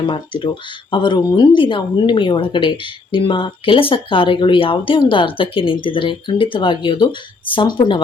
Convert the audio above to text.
ಮಾಡ್ತಿರೋ ಅವರು ಮುಂದಿನ ಹುಣ್ಣಿಮೆಯೊಳಗಡೆ ನಿಮ್ಮ ಕೆಲಸ ಕಾರ್ಯಗಳು ಯಾವುದೇ ಒಂದು ಅರ್ಧಕ್ಕೆ ನಿಂತಿದ್ದರೆ ಖಂಡಿತವಾಗಿಯೂ ಅದು ಸಂಪೂರ್ಣ.